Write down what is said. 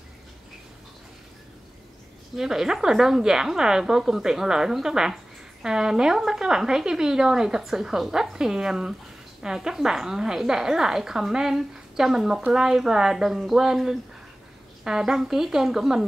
Như vậy rất là đơn giản và vô cùng tiện lợi đúng không các bạn? Nếu mà các bạn thấy cái video này thật sự hữu ích thì các bạn hãy để lại comment cho mình một like và đừng quên đăng ký kênh của mình.